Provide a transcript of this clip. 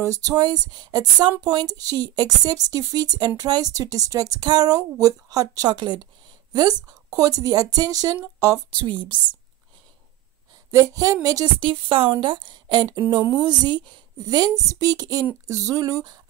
Toys. At some point, she accepts defeat and tries to distract Caro with hot chocolate. This caught the attention of Tweebs. The Her Majesty founder and Nomuzi then speak in Zulu.